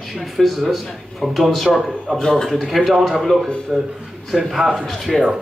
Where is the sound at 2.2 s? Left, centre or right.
Centre.